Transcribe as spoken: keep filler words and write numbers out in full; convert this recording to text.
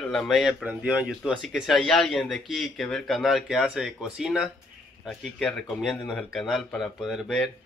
La May aprendió en YouTube, así que si hay alguien de aquí que ve el canal que hace cocina, aquí que recomiéndenos el canal para poder ver.